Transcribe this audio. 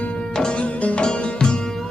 (no speech)